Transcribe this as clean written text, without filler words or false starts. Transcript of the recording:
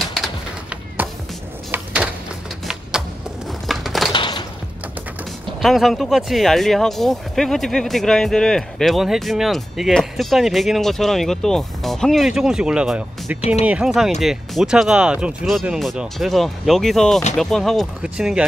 항상 똑같이 ollie하고 50-50 grind를 매번 해주면 이게 습관이 배기는 것처럼 이것도 확률이 조금씩 올라가요. 느낌이 항상 이제 오차가 좀 줄어드는 거죠. 그래서 여기서 몇 번 하고 그치는 게